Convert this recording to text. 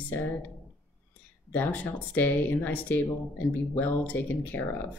Said, "Thou shalt stay in thy stable and be well taken care of."